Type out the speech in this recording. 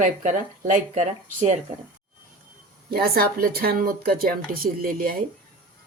Subscribe करा, like करा, share करा. हे असं आपलं छान मोदकाची आमटी शिजलेली आहे.